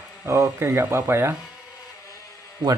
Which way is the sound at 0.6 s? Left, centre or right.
Right.